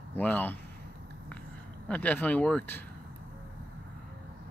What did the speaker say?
Well, that definitely worked.